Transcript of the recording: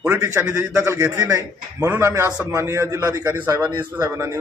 पोलिटिशियननी त्याची दखल घेतली नाही. म्हणून आम्ही आज सन्माननीय जिल्हाधिकारी साहेबांनी, SP साहेबांना.